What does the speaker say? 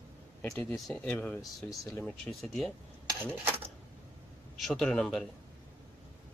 এটি দিয়েছি এইভাবে সুইচে লিমিট সুইচে দিয়ে আমি 17 নম্বরে।